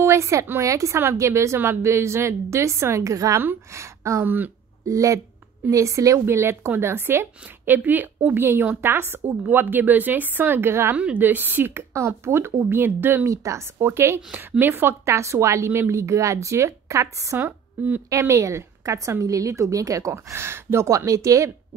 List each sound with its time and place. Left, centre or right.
0.0 s a woman's voice: right
3.3 s a woman's voice: right
4.2 s a woman's voice: right
4.8 s a woman's voice: right
11.1 s a woman's voice: right
13.2 s a woman's voice: right